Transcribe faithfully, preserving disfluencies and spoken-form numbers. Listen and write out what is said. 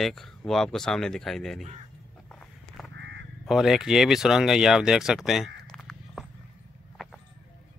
एक वो आपको सामने दिखाई दे रही है। और एक ये भी सुरंग है, ये आप देख सकते हैं।